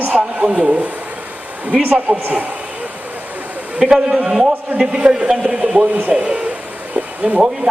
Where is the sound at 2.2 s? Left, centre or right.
Right.